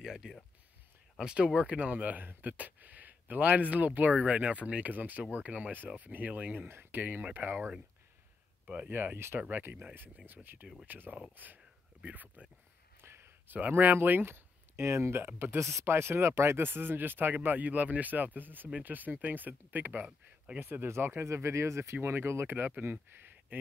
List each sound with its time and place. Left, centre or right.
0.0 s speech: centre
1.9 s speech: right
6.7 s speech: right
7.0 s speech: right
7.5 s speech: centre
8.9 s speech: right
11.3 s a sound: right
13.0 s a sound: right
13.5 s speech: right
14.0 s a sound: right
14.9 s speech: right
15.2 s speech: right
22.0 s speech: right